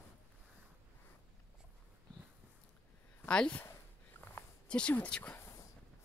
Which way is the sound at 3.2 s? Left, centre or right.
Centre.